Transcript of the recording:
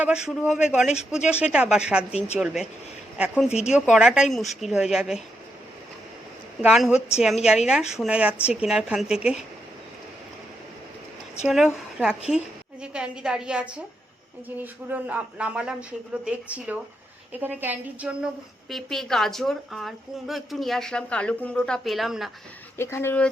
আবার শুরু হবে গণেশ পুজো, সেটা আবার 7 দিন চলবে। এখন ভিডিও করাটাই মুশকিল হয়ে যাবে। গান হচ্ছে, আমি জানি না শোনা যাচ্ছে কিনা এখান থেকে। চলো রাখি। যে ক্যান্ডি দাঁড়িয়ে আছে, জিনিসগুলো নামালাম, সেগুলো দেখছিল। এখানে ক্যান্ডির জন্য পেঁপে, গাজর আর কুমড়ো একটু নিয়ে আসলাম, কালো কুমড়োটা পেলাম না। এখানে রয়েছে।